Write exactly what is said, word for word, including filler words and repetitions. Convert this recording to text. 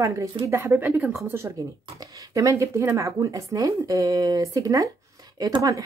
الجليسوليد ده حبايب قلبي كان ب خمستاشر جنيه. كمان جبت هنا معجون أسنان آه سيجنال، آه طبعا.